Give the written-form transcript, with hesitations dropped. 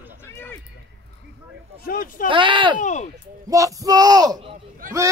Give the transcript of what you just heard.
Rzuć to! Mocno!